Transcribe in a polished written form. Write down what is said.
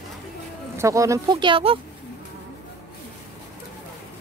저거는 포기하고?